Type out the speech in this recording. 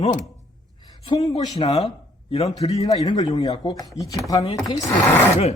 송곳이나 이런 드릴이나 이런 걸 이용해 갖고 이 기판의 케이스 전체를.